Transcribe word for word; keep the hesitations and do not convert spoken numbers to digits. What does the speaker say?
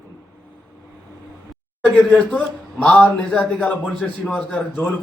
చేస్తూ మా నిజాయితీ గల బొలిశెట్టి శ్రీనివాస్ గారి జోలు.